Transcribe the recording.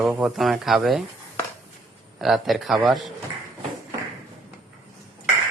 সর্বপ্রথমে খাবে রাতের খাবার।